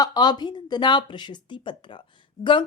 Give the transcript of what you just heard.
ಅಭಿನಂದನಾ ಪ್ರಶಸ್ತಿ ಪತ್ರ.